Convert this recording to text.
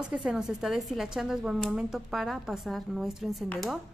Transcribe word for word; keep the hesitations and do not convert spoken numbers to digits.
Que se nos está deshilachando, es buen momento para pasar nuestro encendedor.